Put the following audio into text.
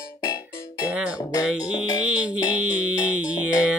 That way, yeah.